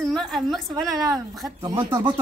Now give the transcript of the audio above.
المكسب أنا خدت. طب ما انت البطل.